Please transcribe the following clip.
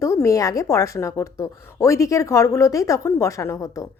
মেয়ে আগে পড়াশোনা করতো, ওই দিকের ঘরগুলোতেই তখন বসানো হতো।